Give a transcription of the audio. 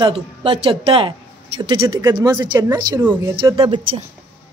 तू बस चलता है, छोटे छोटे कदमों से चलना शुरू हो गया छोटा बच्चा।